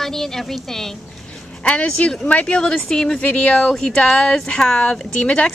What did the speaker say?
And everything. And as you might be able to see in the video, he does have Demodex